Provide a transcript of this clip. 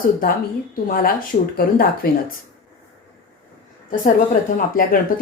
सुद्धा मी तुम्हाला शूट करून दाखवेनच. तर सर्वप्रथम आपल्या गणपती.